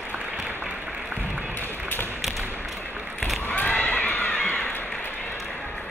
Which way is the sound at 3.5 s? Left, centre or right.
Left.